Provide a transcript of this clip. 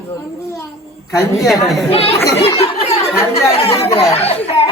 கஞ்சி. கஞ்சி.